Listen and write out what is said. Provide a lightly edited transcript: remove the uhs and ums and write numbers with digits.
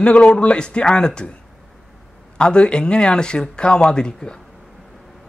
ജിന്നുകളോടുള്ള ഇസ്തിആനത്ത് അത് എങ്ങനെയാണ് ശിർക്കാവാതിരിക്കുക?